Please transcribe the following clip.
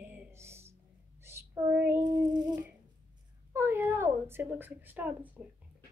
This string. Oh yeah, that works. It looks like a star, doesn't it?